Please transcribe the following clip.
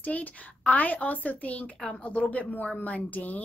State. I also think a little bit more mundane.